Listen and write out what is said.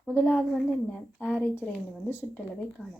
முதலாவது வந்து என்ன, ஆரைச்சிறைந்து வந்து சுற்றளவை காண.